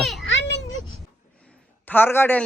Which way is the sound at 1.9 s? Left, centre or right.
Centre.